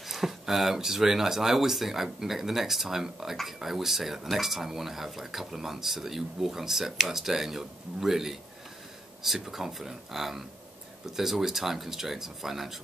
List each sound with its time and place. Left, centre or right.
0.0 s speech: centre